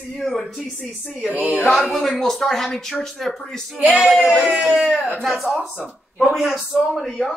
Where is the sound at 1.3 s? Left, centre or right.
Right.